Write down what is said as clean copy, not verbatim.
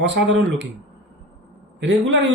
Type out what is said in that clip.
অসাধারণ looking, regular.